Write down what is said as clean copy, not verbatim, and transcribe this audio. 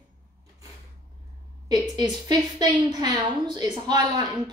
It is £15. It's a highlighting